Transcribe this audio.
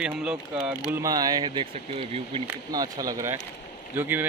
हम लोग गुलमा आए हैं, देख सकते हो व्यू पॉइंट कितना अच्छा लग रहा है, जो कि।